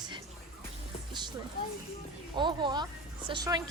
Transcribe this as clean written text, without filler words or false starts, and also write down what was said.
Пішли. Ого, Сашоньки.